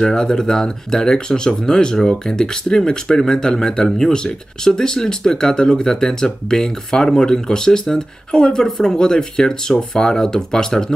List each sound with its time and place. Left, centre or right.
0.0 s speech: centre